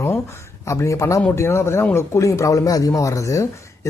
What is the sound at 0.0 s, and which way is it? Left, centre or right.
A woman's voice, left.